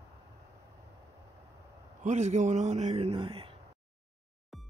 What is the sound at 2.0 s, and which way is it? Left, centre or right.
A man's voice, right.